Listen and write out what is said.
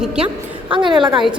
ഇരിക്കാം. അങ്ങനെയുള്ള കാഴ്ച.